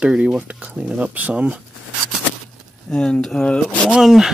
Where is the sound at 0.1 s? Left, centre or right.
Right.